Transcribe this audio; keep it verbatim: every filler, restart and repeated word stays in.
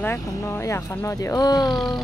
Lại còn nó, ya còn nó thì ơ.